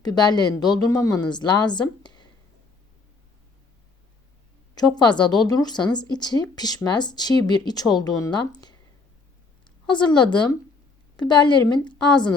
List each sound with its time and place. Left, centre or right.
0.0 s speech: centre
2.0 s a sound: centre
5.0 s speech: centre
9.9 s speech: centre